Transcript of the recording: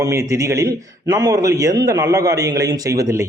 திதிகளில் நம்மவர்கள் எந்த நல்ல காரியங்களையும் செய்வதில்லை.